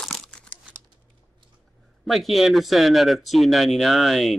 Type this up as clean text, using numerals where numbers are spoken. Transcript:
Mikey Anderson out of 299.